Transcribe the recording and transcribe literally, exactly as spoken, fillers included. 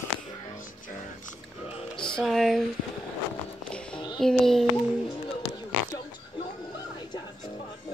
So, you mean...